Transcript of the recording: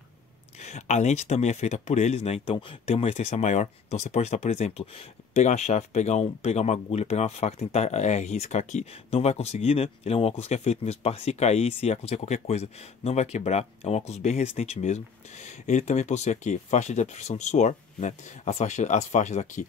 A lente também é feita por eles, né? Então tem uma resistência maior. Então você pode estar, por exemplo, pegar uma chave, pegar uma agulha, pegar uma faca, tentar riscar aqui. Não vai conseguir, né? Ele é um óculos que é feito mesmo para se cair, se acontecer qualquer coisa, não vai quebrar. É um óculos bem resistente mesmo. Ele também possui aqui faixa de absorção de suor, né? As faixas aqui.